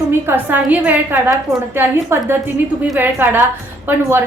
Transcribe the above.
तुम्ही कसाही वेळ काढा, कोणत्याही पद्धतीने तुम्ही वेळ काढा, पण.